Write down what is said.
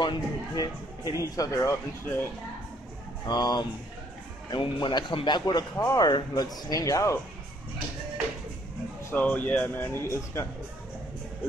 Hitting each other up and shit. And when I come back with a car, let's hang out. So yeah, man, it's